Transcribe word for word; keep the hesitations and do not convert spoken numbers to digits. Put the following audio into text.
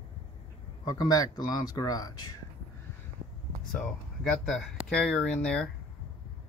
Welcome back to Lon's Garage. So I got the carrier in there.